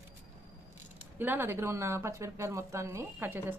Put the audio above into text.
ఇలా నా దగ్గర ఉన్న పచ్చిమిరపకాయలు మొత్తాన్ని కట్ చేసేసుకున్నాను.